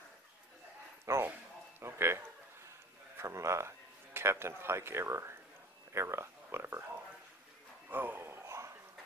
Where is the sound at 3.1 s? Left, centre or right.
Right.